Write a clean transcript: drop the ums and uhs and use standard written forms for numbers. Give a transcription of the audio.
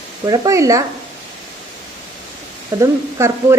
കുഴപ്പമില്ല. അതും കർപ്പൂര.